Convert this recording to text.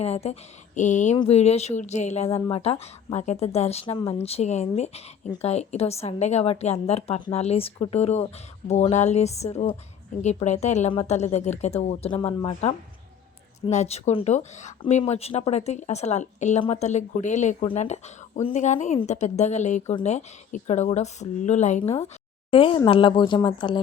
నేనైతే ఏం video shoot చేయలేదన్నమాట. మాకైతే దర్శనం మంచిగా అయింది. ఇంకా ఈరోజు సండే కాబట్టి అందరు పట్నాలు వేసుకుంటారు, బోనాలు చేస్తారు. ఇంక ఇప్పుడైతే ఎల్లమ్మ తల్లి దగ్గరికి అయితే పోతున్నాం అనమాట నడుచుకుంటూ. మేము వచ్చినప్పుడు అయితే అసలు ఎల్లమ్మ తల్లి గుడే లేకుండా, అంటే ఉంది కానీ ఇంత పెద్దగా లేకుండే. ఇక్కడ కూడా ఫుల్ లైన్. నల్ల పోచమ్మ తల్లి.